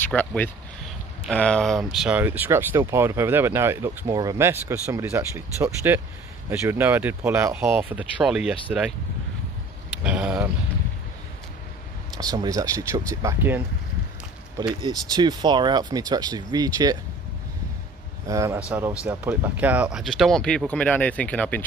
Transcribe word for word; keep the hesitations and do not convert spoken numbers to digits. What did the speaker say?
Scrap with. Um, so the scrap's still piled up over there, but now it looks more of a mess because somebody's actually touched it. As you would know, I did pull out half of the trolley yesterday. Um, somebody's actually chucked it back in, but it, it's too far out for me to actually reach it. Um, I said obviously I'll pull it back out. I just don't want people coming down here thinking I've been